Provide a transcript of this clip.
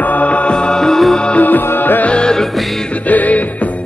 That'll be the day.